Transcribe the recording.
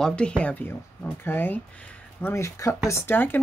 Love to have you, okay? Let me cut this deck and